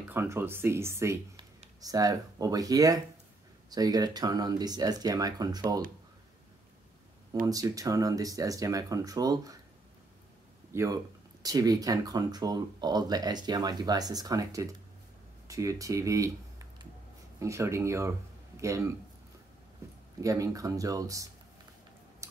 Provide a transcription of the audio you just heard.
Control CEC. So over here, so you got to turn on this HDMI control. Once you turn on this HDMI control, your TV can control all the HDMI devices connected to your TV, including your gaming consoles.